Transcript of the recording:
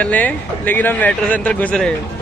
लेकिन हम मेट्रो से अंदर घुस रहे हैं।